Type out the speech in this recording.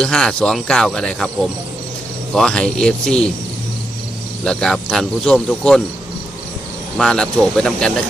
529 ก็ได้ครับผม ขอให้ FC และกับท่านผู้ชมทุกคน มารับโชคไปนำกันนะ